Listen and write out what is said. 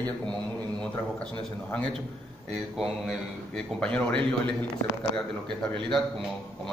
Como en otras ocasiones se nos han hecho. Con el compañero Aurelio, él es el que se va a encargar de lo que es la vialidad, como